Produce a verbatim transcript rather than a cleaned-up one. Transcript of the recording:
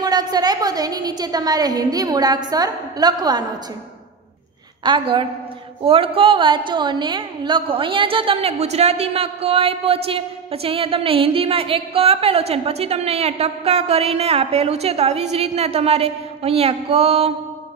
મૂળાક્ષર આપ્યો તો એની નીચે તમારે હિન્દી મૂળાક્ષર લખવાનો છે. આગળ ઓળખો, વાંચો અને લખો. અહીંયા જો તમને ગુજરાતીમાં ક આપ્યો છે, પછી અહીંયા તમને હિન્દીમાં એક ક આપેલો છે અને પછી તમને અહીંયા ટપકા કરીને આપેલું છે. તો આવી જ રીતના તમારે અહીંયા ક.